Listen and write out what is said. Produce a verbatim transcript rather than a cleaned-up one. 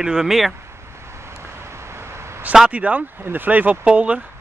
Veluwemeer. Staat hij dan in de Flevopolder?